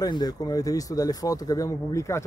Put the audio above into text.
Come avete visto dalle foto che abbiamo pubblicato.